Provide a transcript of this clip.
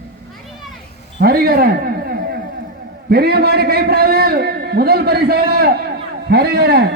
ஹரிகரன். பெரிய மாடு கைப்பிராவில் முதல் பரிசாக ஹரிகரன்.